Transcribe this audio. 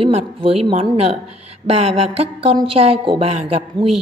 Mặt với món nợ, bà và các con trai của bà gặp nguy.